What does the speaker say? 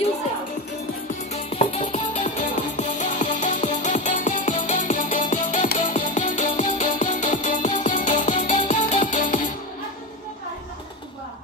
Music.